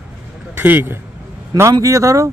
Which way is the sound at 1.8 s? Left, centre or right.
Right.